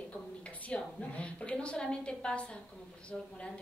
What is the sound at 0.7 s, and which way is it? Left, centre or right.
A woman's voice, left.